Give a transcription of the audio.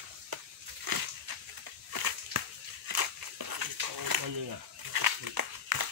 Ano nga.